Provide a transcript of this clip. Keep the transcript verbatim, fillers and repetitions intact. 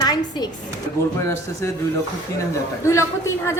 Nine six. Gold price আসতেছে দুই লক্ষ তিন হাজার টাকা। দুই লক্ষ তিন হাজার।